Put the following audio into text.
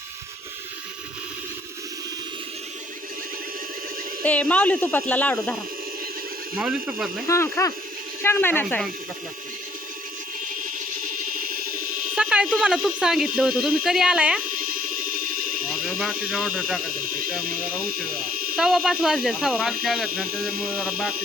ते माऊली तुपातला लाडू धरा. माऊली तुपात नाही. हा, खा, शेंगदाण्याचा आहे. कसं लागतं? सकाळी तुम्हाला तूप सांगितलं होतं, तुम्ही कधी आलाय? आता बाकीच्या ऑर्डर टाकायचं होतं, त्यामुळे जरा उशीर झाला. 5:15 वाजले, 5:15. पालखी आल्यात ना, त्याच्यामुळे जरा बाकी.